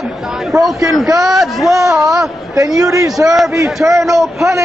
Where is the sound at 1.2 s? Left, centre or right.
Centre.